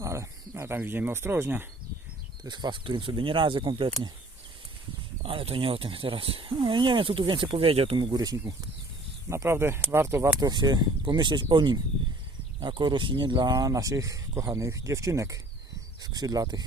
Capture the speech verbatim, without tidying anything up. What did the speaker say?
Ale no, tam widzimy ostrożnie. To jest chwast, którym sobie nie radzę kompletnie. Ale to nie o tym teraz. No, nie wiem, co tu więcej powiedzieć o tym ogóreczniku. Naprawdę warto, warto się pomyśleć o nim jako roślinie dla naszych kochanych dziewczynek skrzydlatych.